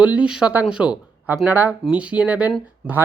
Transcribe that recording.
40% আপনারা মিশিয়ে নেবেন।